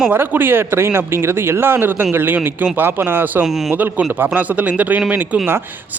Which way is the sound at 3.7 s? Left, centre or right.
Right.